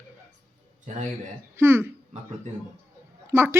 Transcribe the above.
ಚೆನ್ನಾಗಿದೆ. ಮಕ್ಕಳು ತಿಂದು. ಮಕ್ಳು.